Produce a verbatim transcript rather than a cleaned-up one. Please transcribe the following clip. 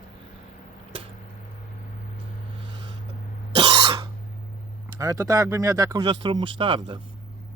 Ale to tak, jakbym jadł jakąś ostrą musztardę.